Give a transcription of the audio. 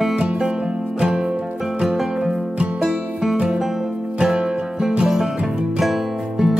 (no speech)